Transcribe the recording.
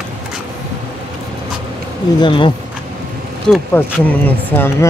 Idemo tu pa ćemo na 7.